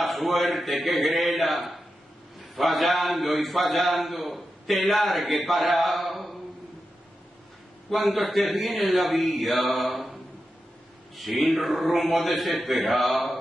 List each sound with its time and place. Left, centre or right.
0.0 s a man's voice: centre
7.9 s a man's voice: centre
11.1 s a man's voice: centre